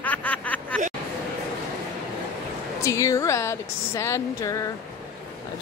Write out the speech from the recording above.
Dear Alexander, I've